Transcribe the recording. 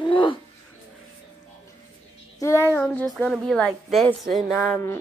Today I'm just gonna be like this, and I'm